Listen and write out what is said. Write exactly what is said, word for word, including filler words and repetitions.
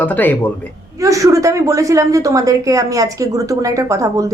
কথাটা এ বলবে। ভিডিওর শুরুতে আমি বলেছিলাম যে তোমাদেরকে আমি আজকে গুরুত্বপূর্ণ একটা কথা বলতে।